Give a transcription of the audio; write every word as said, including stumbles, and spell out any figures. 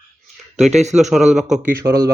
তো এটাই ছিল সরল বাক্য কি, সরল।